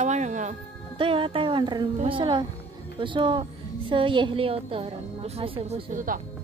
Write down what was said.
台湾人啊。对啊，台湾人，不是了，我说是野六的人吗？还是不是？不知道。